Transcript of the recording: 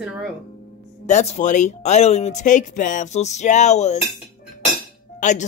In a row. That's funny. I don't even take baths or showers. I just